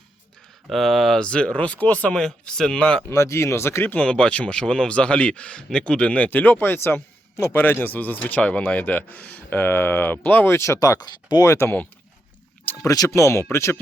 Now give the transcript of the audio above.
З розкосами, все надійно закріплено. Бачимо, що воно взагалі нікуди не тельопається. Ну, передня зазвичай вона йде плаваюча. Так, по этому причепному.